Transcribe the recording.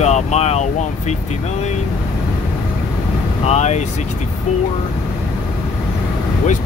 Mile 159, I-64, West.